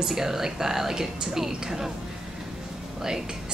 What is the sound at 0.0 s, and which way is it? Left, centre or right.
Speech, centre.